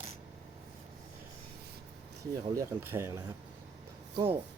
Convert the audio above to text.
ที่เขาเรียกกันแพงนะครับ ก็